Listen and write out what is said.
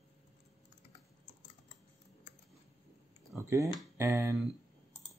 Okay, and